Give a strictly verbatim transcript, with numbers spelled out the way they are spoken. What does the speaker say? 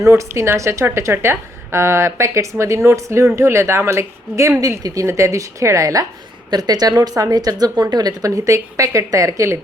Notes तिनं अशा छोट्या छोट्या पॅकेट्समध्ये नोट्स लिहून ठेवल्या. तर आम्हाला एक गेम दिली ती तिनं त्या दिवशी खेळायला, तर त्याच्या नोट्स आम्ही ह्याच्यात जपून ठेवले, पण इथं एक पॅकेट तयार केले.